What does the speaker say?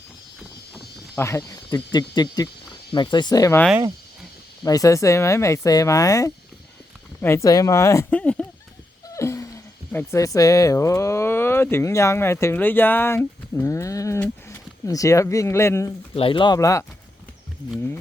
ไปจึกจึกจึกจึกแม็กเซเซไหม แม็กเซเซไหมแม็กเซไหม แม็กเซไหม แม็กเซเซโอ้ถึงยังแม็กถึงหรือยัง เชียร์วิ่งเล่นหลายรอบละ